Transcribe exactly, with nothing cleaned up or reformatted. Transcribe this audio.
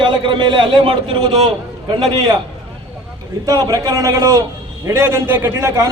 ಚಾಲಕರ ಮೇಲೆ ಹಲ್ಲೆ ಮಾಡುತ್ತಿರುವುದು ಖಂಡನೀಯ. ಇಂತಹ ಪ್ರಕರಣಗಳು ನಡೆಯದಂತೆ ಕಠಿಣ ಕಾನೂನು.